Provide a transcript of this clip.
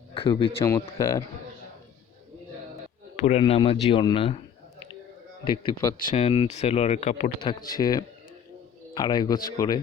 খুবই চমৎকার, পুরা নামাজি ওড়না। দেখতে পাচ্ছেন সেলোয়ারের কাপড় থাকছে 2.5 গজ করে।